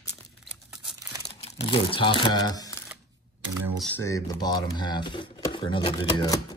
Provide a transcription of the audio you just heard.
We'll go to top half, and then we'll save the bottom half for another video.